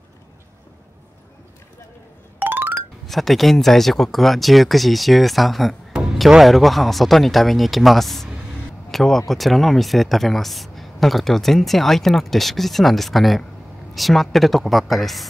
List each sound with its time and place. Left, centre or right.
2.3 s music: right
3.1 s speech: centre